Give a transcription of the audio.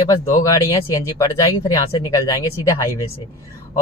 बस दो गाड़ी हैं, सीएनजी पड़ जाएगी, फिर यहाँ से निकल जाएंगे सीधे हाईवे से।